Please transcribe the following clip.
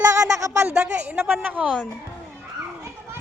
Lang nakapalda kay napan nakon.